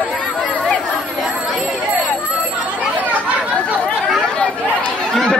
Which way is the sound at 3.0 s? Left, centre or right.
Left.